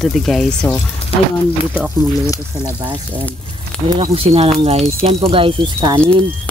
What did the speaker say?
Today guys, so ngayon dito ako magluluto sa labas and meron akong sinalang guys. Yan po guys is kanin.